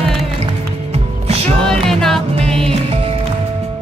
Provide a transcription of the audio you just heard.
Surely not me.